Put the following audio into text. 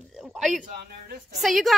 Are you? So you got.